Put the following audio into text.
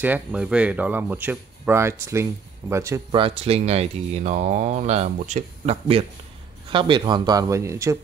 Mới về đó là một chiếc Breitling, và chiếc Breitling này thì nó là một chiếc đặc biệt, khác biệt hoàn toàn với những chiếc.